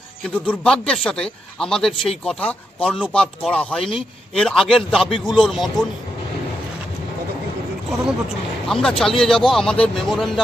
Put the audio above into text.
কিন্তু দুর্ভাগ্যের সাথে আমাদের সেই কথা কর্ণপাত করা হয়নি। এর আগের দাবিগুলোর মতনই আমরা চালিয়ে যাব। আমাদের মেমোরেন্ডাম।